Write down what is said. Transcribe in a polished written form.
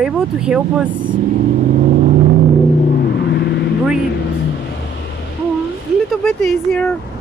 Able to help us breathe a little bit easier.